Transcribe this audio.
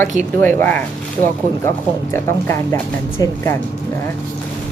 คิดด้วยว่าตัวคุณก็คงจะต้องการแบบนั้นเช่นกันนะ